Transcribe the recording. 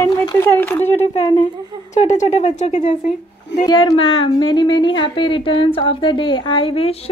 में इतने सारे छोटे छोटे पेन हैं, छोटे छोटे बच्चों के जैसे। Dear ma'am, many many happy returns of the day. I wish.